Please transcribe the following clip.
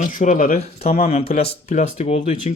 Şuraları tamamen plastik olduğu için.